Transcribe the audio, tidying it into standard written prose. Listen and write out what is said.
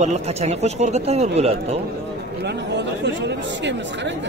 Qachonga qo'chqorga tayyor bo'ladi, to? Ularni hozir qo'shib semiz qarang.